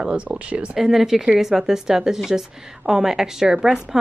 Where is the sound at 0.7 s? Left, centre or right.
Centre.